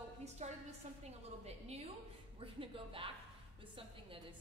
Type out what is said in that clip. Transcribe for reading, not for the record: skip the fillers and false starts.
We started with something a little bit new. We're going to go back with something that is